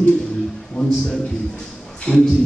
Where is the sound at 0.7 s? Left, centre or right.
Centre.